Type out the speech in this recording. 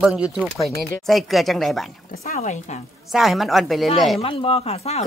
เบิ่งยูทูบข่อยนี่เด้อ ใส่เกลือจังใดบาด ก็ซาวไว้ค่ะ ซาวให้มันอ่อนไปเรื่อยๆ ซาวให้มันบ่ค่ะ ซาว